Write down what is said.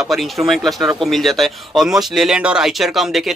पर instrument cluster आपको मिल जाता है। ऑलमोस्ट लेलैंड और आइचर का हम देखें।